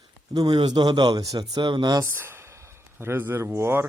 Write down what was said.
Думаю, ви здогадалися, це в нас резервуар.